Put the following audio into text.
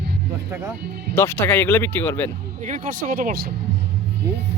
10 টাকা। 10 টাকায় এগুলো বিক্রি করবেন। এখানে খরচ কত পড়ছে?